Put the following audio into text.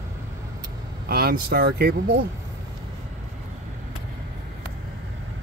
OnStar capable.